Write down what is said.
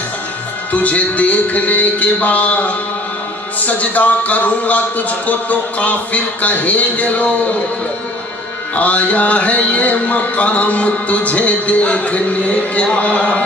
तुझे देखने के बाद सजदा करूंगा तुझको तो काफिर कहेंगे लोग, आया है ये मकाम तुझे देखने के बाद।